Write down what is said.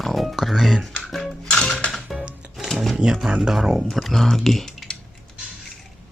Wow, keren. Selanjutnya ada robot lagi.